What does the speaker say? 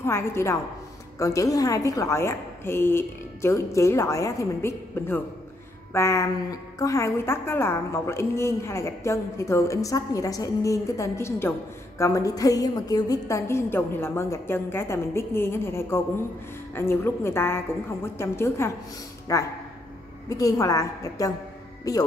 Hoa cái chữ đầu. Còn chữ thứ hai viết loại á, thì chữ chỉ loại á, thì mình viết bình thường. Và có hai quy tắc đó là một là in nghiêng hay là gạch chân. Thì thường in sách người ta sẽ in nghiêng cái tên ký sinh trùng. Còn mình đi thi mà kêu viết tên ký sinh trùng thì làm ơn gạch chân cái, tại mình viết nghiêng thì thầy cô cũng nhiều lúc người ta cũng không có chăm trước ha. Rồi, viết nghiêng hoặc là gạch chân. Ví dụ.